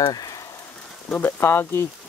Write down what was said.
A little bit foggy.